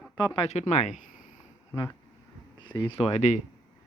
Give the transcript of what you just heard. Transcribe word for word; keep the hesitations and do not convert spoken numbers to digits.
ต่อไปชุดใหม่ นะ สีสวยดี